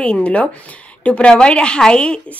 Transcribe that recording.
ఇందులో to provide high